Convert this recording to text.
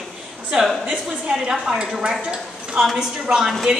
So this was headed up by our director, Mr. Ron Giddings.